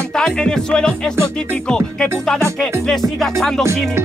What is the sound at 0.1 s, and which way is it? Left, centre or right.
Music, centre.